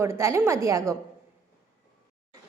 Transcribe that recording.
കൊടുത്താലും മതിയാകും.